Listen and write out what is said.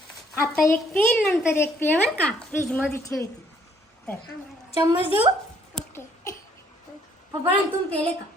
आता एक पेन, नंतर एक पे बरं का. फ्रीज मध्ये ठेवते. तर चम्मच देऊ? ओके. पप्पा, तुम्ही पेले का?